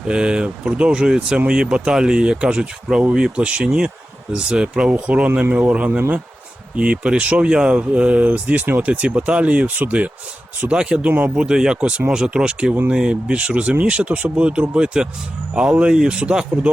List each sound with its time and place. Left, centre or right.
0.1 s speech: centre